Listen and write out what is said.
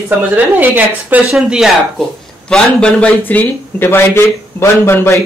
समझ रहे हैं ना, एक एक्सप्रेशन दिया है आपको 1 1/3 डिवाइडेड 1 1/2।